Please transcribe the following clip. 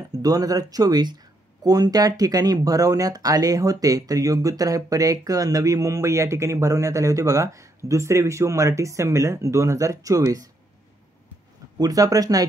2024 कोणत्या ठिकाणी भरवण्यात आले होते? तर योग्य उत्तर आहे पर्याय क, नवी मुंबई या ठिकाणी भरवण्यात आले होते बघा, दुसरे विश्व मराठी संमेलन 2024. पुढचा प्रश्न आहे.